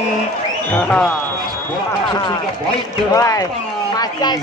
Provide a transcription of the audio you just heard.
Bola masuk sehingga poin 8. Mas.